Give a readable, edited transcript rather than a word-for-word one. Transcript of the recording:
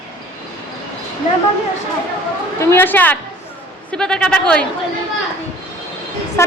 তুমিও 60। সিফাতের খাতা কই?